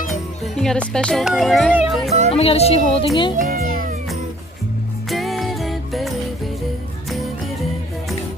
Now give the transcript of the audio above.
You got a special for her? Oh my god, is she holding it?